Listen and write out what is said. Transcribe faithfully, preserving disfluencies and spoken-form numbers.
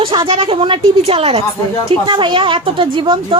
সাজা রাখে মনে হয় টিভি চালায় রাখছে, ঠিক না ভাইয়া? এতটা জীবন্ত।